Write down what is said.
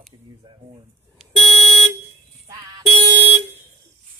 Use that horn.